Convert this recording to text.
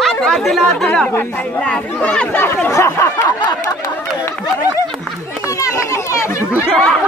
Adi na, adi na.